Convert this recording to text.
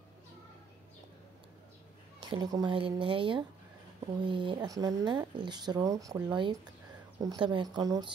خليكم معايا للنهاية، وأتمنى الاشتراك واللايك ومتابعة قناتي.